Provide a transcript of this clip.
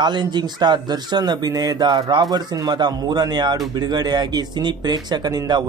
Challenging star Darshan ಅಭಿನಯದ Robert ಸಿನಿಮಾದ ಮೂರನೇ ಹಾಡು ಬಿಡುಗಡೆಯಾಗಿ ಸಿನಿ ಪ್ರೇಕ್ಷಕನಿಂದ.